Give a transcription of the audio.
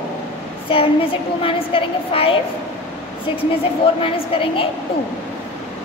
7 में से 2 माइनस करेंगे 5, 6 में से 4 माइनस करेंगे 2।